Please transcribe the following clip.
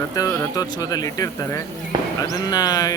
ರಥೋತ್ಸವದಲ್ಲಿ ಇಟ್ಟಿರ್ತಾರೆ. ಅದನ್ನು.